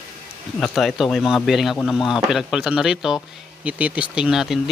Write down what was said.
At ito, may mga bearing ako ng mga pinagpalitan na rito. Ititesting natin.